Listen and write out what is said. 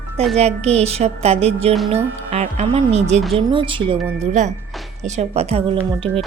তা যাকগে, এসব তাদের জন্য আর আমার নিজের জন্যও ছিল বন্ধুরা, এসব কথাগুলো মোটিভেট।